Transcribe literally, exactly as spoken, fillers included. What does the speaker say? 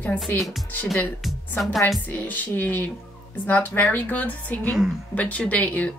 Can see she did. Sometimes she is not very good singing, Mm. but today it